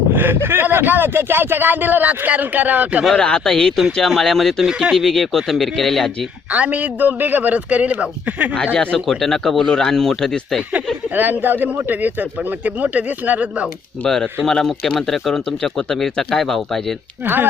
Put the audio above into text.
त्याला काय त्याच्या आईच्या गांधीला राजकारण करावं का? बरं, आता ही तुमच्या मळ्यामध्ये तुम्ही किती बिघे कोथिंबीर केलेली आजी? आम्ही 2 बिघा भरच करेल भाऊ. आजी, असं खोटं नका बोलू, रान मोठं दिसतंय. रान जाऊ दे, मोठं दिसत, पण मग ते मोठं दिसणारच भाऊ. बरं, तुम्हाला मुख्यमंत्री करून तुमच्या कोथिंबीरीचा काय भाव पाहिजे? आम्हाला.